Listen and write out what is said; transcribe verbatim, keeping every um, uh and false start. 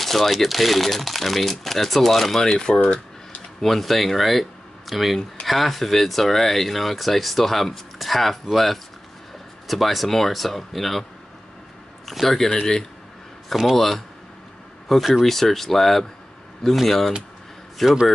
Until I get paid again. I mean, that's a lot of money for one thing, right? I mean, half of it's alright, you know, because I still have half left to buy some more, so, you know. Dark Energy, Kamola, Hooker Research Lab, Lumion, Drilbur.